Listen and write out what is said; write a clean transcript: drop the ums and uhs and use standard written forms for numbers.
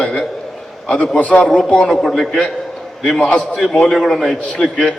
ಇದೆ. ಅದಕ್ಕೆ ಹೊಸ ರೂಪವನ್ನು ಕೊಡಲಿಕ್ಕೆ, ನಿಮ್ಮ ಆಸ್ತಿ ಮೌಲ್ಯಗಳನ್ನು ಹೆಚ್ಚಿಸಲಿಕ್ಕೆ.